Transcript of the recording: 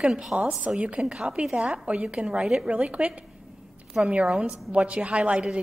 Can pause so you can copy that, or you can write it really quick from your own, what you highlighted.